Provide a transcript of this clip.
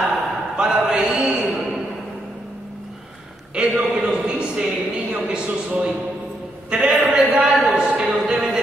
Para reír. Es lo que nos dice el niño Jesús hoy. Tres regalos que nos deben de